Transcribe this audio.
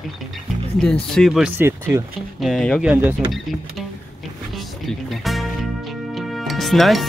And then swivel seat. 예, 여기 앉아서 수도 있고. It's nice.